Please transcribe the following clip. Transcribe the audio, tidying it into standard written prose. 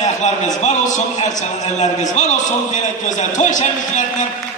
Ayaqlarınız var olsun, əl çalan əlləriniz var olsun, belə gözəl toy şənliklərindən.